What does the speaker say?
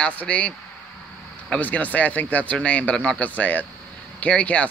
Cassidy. I was going to say I think that's her name, but I'm not going to say it. Kerry Cassidy.